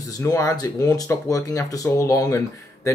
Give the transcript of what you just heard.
There's no ads, it won't stop working after so long, and then